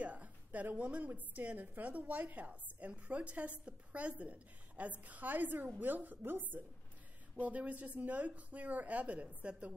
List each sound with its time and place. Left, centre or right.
0.0 s a woman's voice: right